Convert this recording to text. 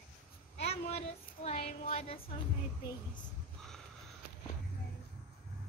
That might explain why there's so many bees.